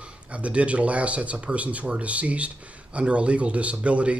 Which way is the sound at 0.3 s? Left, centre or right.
Right.